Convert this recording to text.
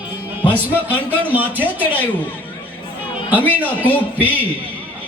ભસ્મ કણકણ માથે ચડાવ્યું, amino coupe પી.